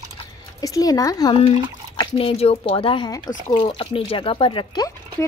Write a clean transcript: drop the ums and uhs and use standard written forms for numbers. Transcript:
इसलिए ना हम अपने जो पौधा है उसको अपनी जगह पर रख के फिर।